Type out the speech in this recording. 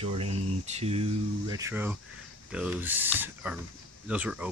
Jordan 2 Retro. Those were